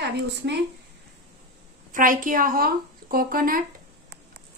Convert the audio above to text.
अभी उसमें फ्राई किया हुआ कोकोनट।